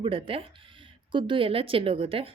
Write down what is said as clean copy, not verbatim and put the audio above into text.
ಬಿಡುತ್ತೆ, ಕುದ್ದು ಎಲ್ಲ ಚೆಲ್ಲೋಗುತ್ತೆ.